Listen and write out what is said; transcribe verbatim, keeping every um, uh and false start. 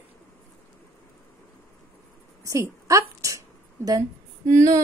See, act, then no.